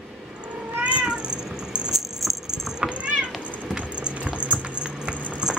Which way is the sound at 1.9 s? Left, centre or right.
Centre.